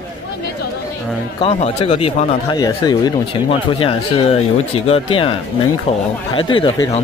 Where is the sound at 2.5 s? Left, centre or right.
Centre.